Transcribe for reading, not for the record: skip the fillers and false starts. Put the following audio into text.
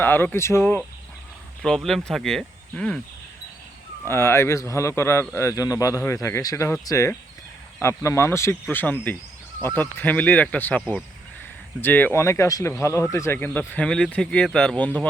আরও কিছু প্রবলেম থাকে, আইবিএস ভালো করার জন্য বাধা হয়ে থাকে, সেটা হচ্ছে আপনার মানসিক প্রশান্তি, অর্থাৎ ফ্যামিলির একটা সাপোর্ট। যে অনেকে আসলে ভালো হতে চায় কিন্তু ফ্যামিলি থেকে তার বন্ধু।